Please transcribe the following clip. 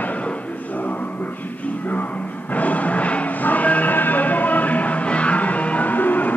I love your song, but you're too young. Something like a warning.